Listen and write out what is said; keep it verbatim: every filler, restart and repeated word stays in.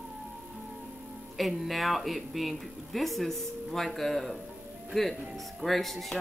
And now it being, this is like a goodness gracious, y'all.